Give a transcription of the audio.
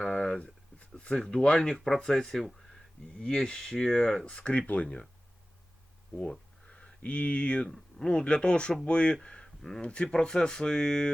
Цих дуальних процесів є ще скріплення. Вот. І, ну, для того, щоб ці процеси.